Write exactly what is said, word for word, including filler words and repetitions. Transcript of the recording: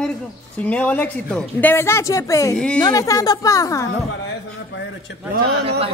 Sin miedo al éxito. ¿De verdad, Chepe? Sí. ¿No me está dando paja? No. Para eso no es pajero, Chepe. No, no.